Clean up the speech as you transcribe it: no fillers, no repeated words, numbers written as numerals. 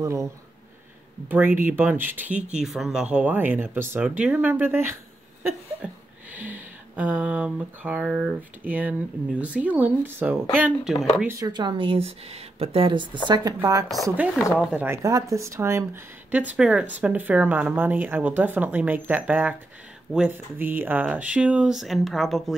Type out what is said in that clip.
Little Brady Bunch tiki from the Hawaiian episode. Do you remember that? Carved in New Zealand. So again, do my research on these, but that is the second box. So that is all that I got this time. Did spend a fair amount of money. I will definitely make that back with the shoes and probably